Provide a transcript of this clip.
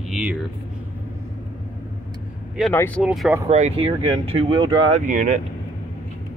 Year. Yeah, nice little truck right here. Again, two-wheel drive unit.